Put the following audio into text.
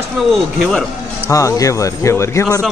में वो घेवर। हाँ, घेवर घेवर घेवर।